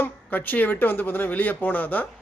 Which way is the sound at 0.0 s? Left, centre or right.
Left.